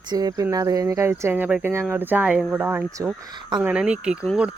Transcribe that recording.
പിന്നെ അത് കഴിഞ്ഞ് കഴിച്ച് കഴിഞ്ഞപ്പോഴേക്കും ഞങ്ങളൊരു ചായയും കൂടെ വാങ്ങിച്ചു. അങ്ങനെ നിക്കിക്കും കൊടുത്തു.